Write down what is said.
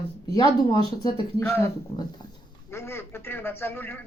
Я думала, що це технічна документація. Ні, ні, Петрівна, це 0.